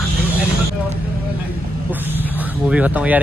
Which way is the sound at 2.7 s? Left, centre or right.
Centre.